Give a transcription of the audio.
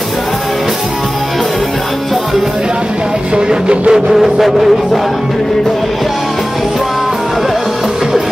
Soñando con tu sonrisa.